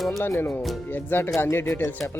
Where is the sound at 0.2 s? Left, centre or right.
Left.